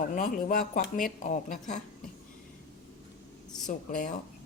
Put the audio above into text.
อกเนาะหรือว่าควักเม็ดออกนะคะ สุกแล้ว